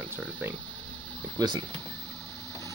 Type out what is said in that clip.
Sort of thing. Like, listen.